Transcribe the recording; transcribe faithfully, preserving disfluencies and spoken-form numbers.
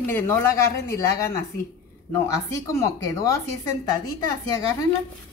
Miren, no la agarren ni la hagan así. No, así como quedó, así sentadita, así agárrenla.